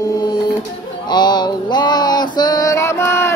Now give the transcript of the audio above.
Allah selamat.